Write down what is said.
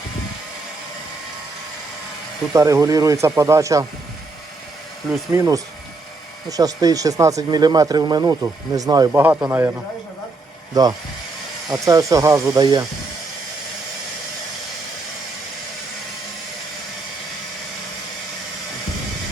Тут регулюється подача плюс-мінус. Ну, зараз стоїть 16 мм в минуту. Не знаю, багато, мабуть. Да. А це все газу дає.